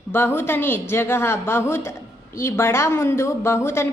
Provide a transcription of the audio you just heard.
బహుత్ అని జగహ బహుత్, ఈ బడా ముందు బహుత్ అని.